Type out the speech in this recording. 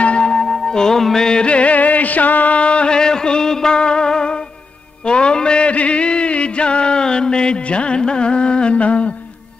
ओ मेरे शाह खूबा, ओ मेरी जान जानाना।